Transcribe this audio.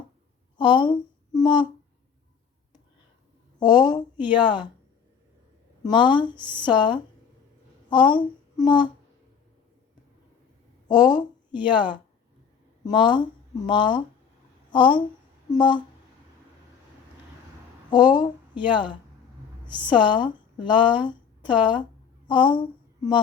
Alma. Oya, masa, alma. Oya, mama, alma. Oya, salata, alma.